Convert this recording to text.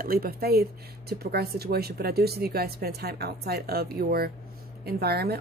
Leap of faith to progress the situation. But I do see you guys spend time outside of your environment.